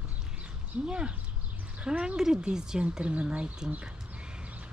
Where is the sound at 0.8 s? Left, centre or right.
Right.